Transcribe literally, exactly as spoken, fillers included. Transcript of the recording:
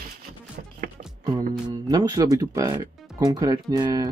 Um, nemusí to byť úplne konkrétne.